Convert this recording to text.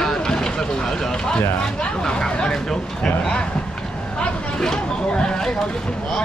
Tận dụng cái phụ nữ được. Dạ. Lúc nào cầm mới đem xuống. Dạ.